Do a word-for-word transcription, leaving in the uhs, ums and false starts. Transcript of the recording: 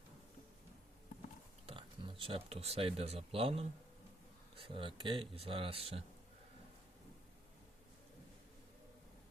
Так, начебто все йде за планом. Все окей, і зараз ще.